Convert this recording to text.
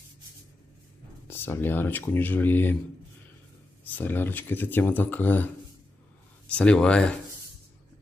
Солярочку не жалеем. Солярочка — эта тема такая. Солевая.